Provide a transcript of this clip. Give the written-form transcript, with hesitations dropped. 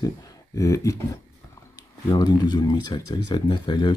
2. إذا غادي ندوزو للمثال الثالث. عندنا.